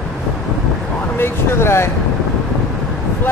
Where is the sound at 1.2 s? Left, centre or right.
Left.